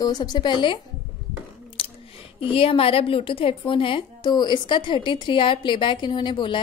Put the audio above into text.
तो सबसे पहले ये हमारा ब्लूटूथ हेडफोन है, तो इसका 33 our playback इन्होंने बोला।